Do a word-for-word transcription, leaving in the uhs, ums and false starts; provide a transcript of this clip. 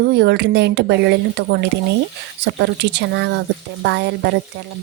ಏಳರಿಂದ ಎಂಟು ಬೆಳ್ಳುಳ್ಳಿನೂ ತೊಗೊಂಡಿದ್ದೀನಿ. ಸ್ವಲ್ಪ ರುಚಿ ಚೆನ್ನಾಗಾಗುತ್ತೆ, ಬಾಯಲ್ಲಿ ಬರುತ್ತೆ ಎಲ್ಲ.